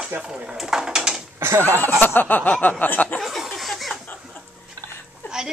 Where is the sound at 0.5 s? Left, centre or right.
Centre.